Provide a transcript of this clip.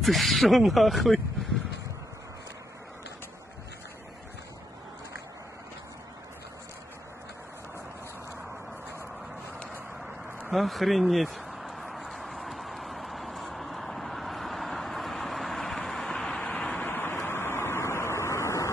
Ты шо нахуй? Охренеть.